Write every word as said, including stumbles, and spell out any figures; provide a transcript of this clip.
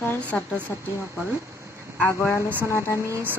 ছাত্ৰ ছাত্ৰীসকল, আগৰ আলোচনাত আমি।